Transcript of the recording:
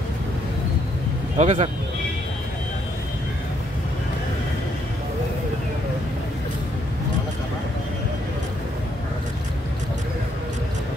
Okay sir.